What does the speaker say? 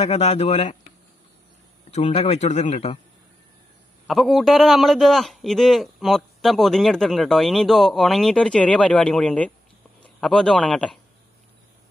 ഇതുപോലെ ചുണ്ടൊക്കെ വെച്ചു കൊടുത്തിട്ടുണ്ട് കേട്ടോ. അപ്പോൾ കൂട്ടുകാരെ, നമ്മളിത് മൊത്തം പൊതിഞ്ഞെടുത്തിട്ടുണ്ട് കേട്ടോ. ഇനി ഇത് ഉണങ്ങിയിട്ടൊരു ചെറിയ പരിപാടിയും കൂടിയുണ്ട്. അപ്പോൾ ഇത് ഉണങ്ങട്ടെ.